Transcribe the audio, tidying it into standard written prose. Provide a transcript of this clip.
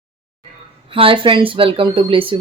Hi friends, welcome to Blessy.